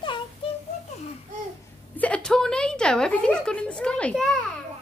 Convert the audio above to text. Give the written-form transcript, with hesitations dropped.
Is it a tornado? Everything's gone in the sky.